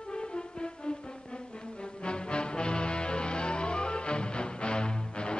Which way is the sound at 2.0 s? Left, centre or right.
Left.